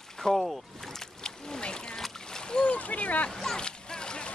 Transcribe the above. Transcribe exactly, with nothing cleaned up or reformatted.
Cold. Oh my gosh. Ooh, pretty rock.